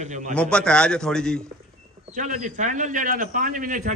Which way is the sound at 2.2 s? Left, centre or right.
Right.